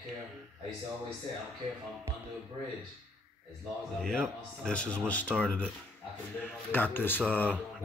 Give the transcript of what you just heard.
I used to always say, I don't care if I'm under a bridge, as long as I've got my son. This is what started it. Got this.